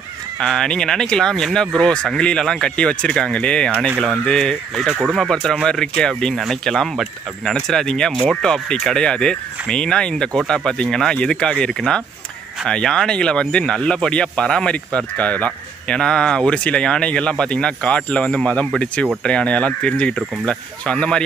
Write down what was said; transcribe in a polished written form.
நீங்கள் நினைக்கலாம், என்ன ப்ரோ சங்கிலியிலலாம் கட்டி வச்சுருக்காங்களே, யானைகளை வந்து லைட்டாக கொடுமைப்படுத்துகிற மாதிரி இருக்கே அப்படின்னு நினைக்கலாம். பட் அப்படி நினச்சிடாதீங்க, மோட்டோ அப்படி கிடையாது. மெயினாக இந்த கோட்டா பார்த்தீங்கன்னா எதுக்காக இருக்குன்னா, யானைகளை வந்து நல்லபடியாக பராமரிக்கிறதுக்காக தான். ஏன்னா ஒரு சில யானைகள்லாம் பார்த்தீங்கன்னா காட்டில் வந்து மதம் பிடிச்சி ஒற்றை யானையெல்லாம் தெரிஞ்சுக்கிட்டு இருக்கும்ல. ஸோ அந்த மாதிரி.